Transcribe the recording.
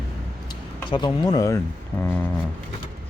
자동문을